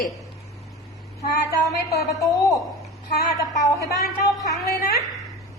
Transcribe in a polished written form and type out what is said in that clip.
ถ้าเจ้าไม่เปิดประตู ข้าจะเป่าให้บ้านเจ้าพังเลยนะ